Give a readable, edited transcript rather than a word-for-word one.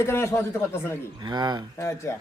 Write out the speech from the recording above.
এখানে সহযোগিতা করতেছে নাকি? হ্যাঁ। আচ্ছা।